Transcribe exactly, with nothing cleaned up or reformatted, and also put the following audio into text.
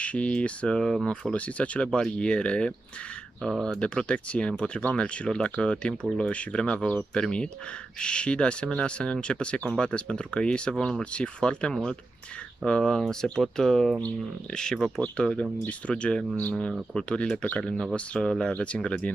Și să folosiți acele bariere de protecție împotriva melcilor, dacă timpul și vremea vă permit, și de asemenea să începeți să-i combateți, pentru că ei se vor înmulți foarte mult, se pot și vă pot distruge culturile pe care dumneavoastră le aveți în grădină.